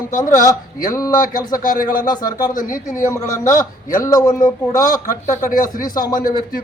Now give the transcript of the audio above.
ಅಂತಂದ್ರೆ ಎಲ್ಲ ಕೆಲಸ ಕಾರ್ಯಗಳನ್ನು, ಸರ್ಕಾರದ ನೀತಿ ನಿಯಮಗಳನ್ನು ಎಲ್ಲವನ್ನು ಕೂಡ ಕಟ್ಟ ಕಡೆಯ ಶ್ರೀ ಸಾಮಾನ್ಯ ವ್ಯಕ್ತಿ.